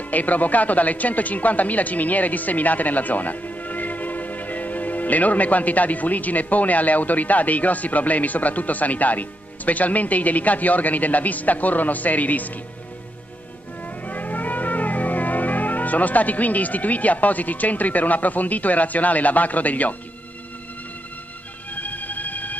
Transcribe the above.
È provocato dalle 150.000 ciminiere disseminate nella zona. L'enorme quantità di fuliggine pone alle autorità dei grossi problemi, soprattutto sanitari. Specialmente i delicati organi della vista corrono seri rischi. Sono stati quindi istituiti appositi centri per un approfondito e razionale lavacro degli occhi.